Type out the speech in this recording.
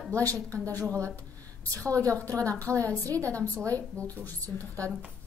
Былайша айтқанда, жоғалады. Психологиялық тұрғыдан қалай әлсірейді адам, солай болды, уже сен тоқтадың.